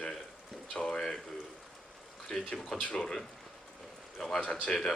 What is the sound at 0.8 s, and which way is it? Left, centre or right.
Speech, centre.